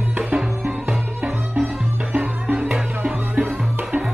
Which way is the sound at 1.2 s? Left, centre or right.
Right.